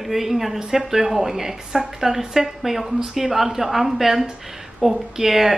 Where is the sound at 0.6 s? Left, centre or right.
Right.